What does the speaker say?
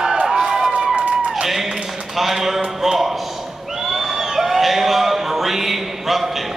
James Tyler Ross. Kayla Marie Rufty.